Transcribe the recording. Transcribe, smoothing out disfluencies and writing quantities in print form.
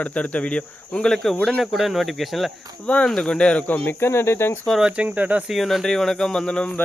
அடுத்தடுத்த வீடியோ உங்களுக்கு உடனுக்குடன் நோட்டிஃபிகேஷனில் வந்து கொண்டே இருக்கும். மிக்க நன்றி. Thanks for வாட்சிங். Tata, see you. நன்றி, வணக்கம், வந்தனம்.